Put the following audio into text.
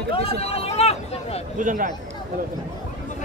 Bujan Rai.